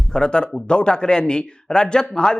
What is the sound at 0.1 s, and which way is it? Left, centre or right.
A man's voice, left.